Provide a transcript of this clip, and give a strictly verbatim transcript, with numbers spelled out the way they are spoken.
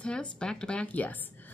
Test back to back, yes.